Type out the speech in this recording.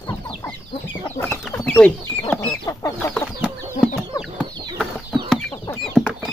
Uy.